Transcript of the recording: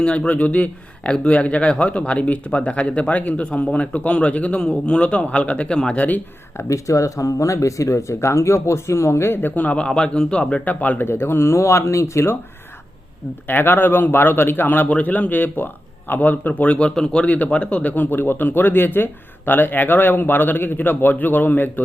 দিনাজপুরে যদি এক দুই এক জায়গায় হয় তো ভারী বৃষ্টিপাত দেখা যেতে পারে, কিন্তু সম্ভাবনা একটু কম রয়েছে। কিন্তু মূলত হালকা থেকে মাঝারি বৃষ্টিপাতের সম্ভাবনা বেশি রয়েছে। গাঙ্গেয় পশ্চিমবঙ্গে দেখুন আবার কিন্তু আপডেটটা পাল্টে যায়। দেখুন নো ওয়ার্নিং ছিল 11 এবং 12 তারিখে, আমরা বলেছিলাম যে আবহাওয়া দপ্তর পরিবর্তন করে দিতে পারে, তো দেখুন পরিবর্তন করে দিয়েছে। তাহলে 11 এবং 12 তারিখে কিছুটা বজ্রগর্ভ মেঘ।